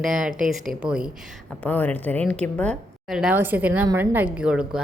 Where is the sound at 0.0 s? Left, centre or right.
Centre.